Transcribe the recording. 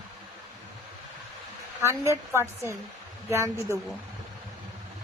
100% guarantee দেবো।